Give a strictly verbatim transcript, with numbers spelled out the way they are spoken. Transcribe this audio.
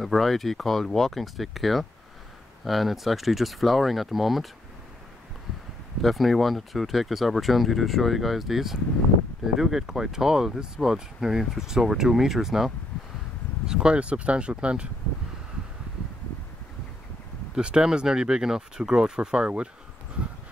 A variety called walking stick kale, and it's actually just flowering at the moment. Definitely wanted to take this opportunity to show you guys these. They do get quite tall. This is about nearly just over two meters now. It's quite a substantial plant. The stem is nearly big enough to grow it for firewood.